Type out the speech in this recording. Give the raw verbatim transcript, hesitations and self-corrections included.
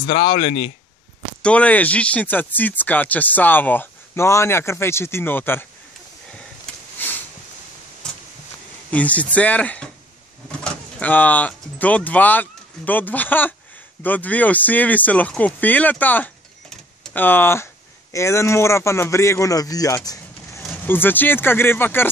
Pozdravljeni. Tole je žičnica Cicka čez Savo. No, Anja, kar fejče ti noter. In sicer a, do dva, do dva, do dve osebi se lahko peljeta, a, eden mora pa na bregu navijati. Od začetka gre pa kar.